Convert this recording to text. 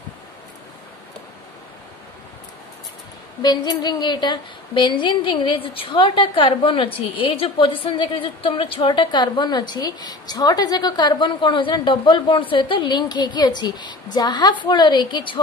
Benzene ring ଏଇଟା। Benzene ରିଙ୍ଗରେ ଯୋଉ ଛଅଟା କାର୍ବନ ଅଛି, ଏଇ ଯୋଉ ପୋଜିସନ ଯାକରେ ଯୋଉ ତମର ଛଅଟା କାର୍ବନ ଅଛି, ଛଅଟା ଯାକ କାର୍ବନ କଣ ହଉଛି ନା ଡବଲ ବଣ୍ଡ ସହିତ ଲିଙ୍କ ହେଇକି ଅଛି, ଯାହା ଫଳରେ କି।